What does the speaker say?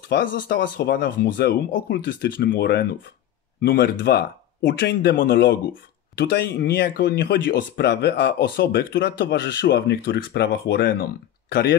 Została schowana w Muzeum Okultystycznym Warrenów. Numer 2. Uczeń demonologów. Tutaj niejako nie chodzi o sprawę, a osobę, która towarzyszyła w niektórych sprawach Warrenom. Karierę